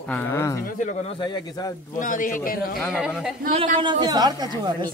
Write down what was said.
Ah. Si no se lo conoce a ella, quizás vos. No, dije que no. Ah, no conoce. No lo conoció. Es harta, Sugar.